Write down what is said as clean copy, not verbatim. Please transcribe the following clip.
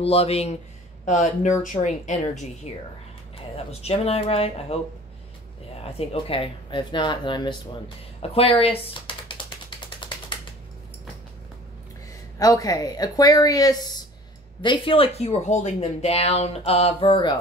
Loving, nurturing energy here. Okay, that was Gemini, right? I hope. Yeah, I think, okay. If not, then I missed one. Aquarius. Okay, Aquarius, they feel like you were holding them down. Virgo.